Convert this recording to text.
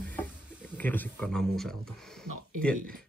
Kirsikkanamuselta. No ei.